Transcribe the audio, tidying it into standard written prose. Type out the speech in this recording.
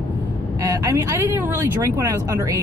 And I mean, I didn't even really drink when I was underage.